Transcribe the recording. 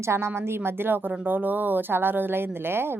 చాలా మంది ఈ మధ్యలో ఒక 2 రోజులు చాలా రోజులు అయిందిలే.